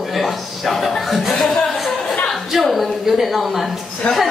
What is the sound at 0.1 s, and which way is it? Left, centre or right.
Chuckle, centre.